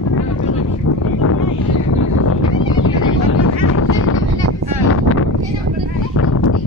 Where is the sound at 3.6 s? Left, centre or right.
Left.